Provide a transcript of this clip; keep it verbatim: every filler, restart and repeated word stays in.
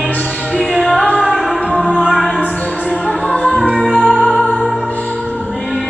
Your worlds tomorrow.